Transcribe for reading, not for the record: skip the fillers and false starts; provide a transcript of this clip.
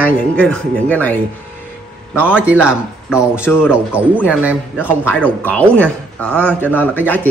Những cái này nó chỉ là đồ xưa đồ cũ nha anh em, nó không phải đồ cổ nha. Đó, cho nên là cái giá trị.